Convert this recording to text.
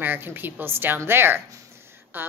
American peoples down there.